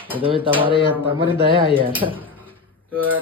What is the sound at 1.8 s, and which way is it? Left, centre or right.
Speech, centre.